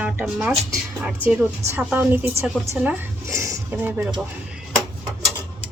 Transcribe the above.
নেওয়াটা মাস্ট। আর যে রোদ, ছাতাও নিতে ইচ্ছা করছে না, এভাবে বেরোবো।